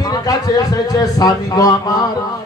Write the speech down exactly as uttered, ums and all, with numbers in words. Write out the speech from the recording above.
কাছে এসেছে, স্বামী গো আমার।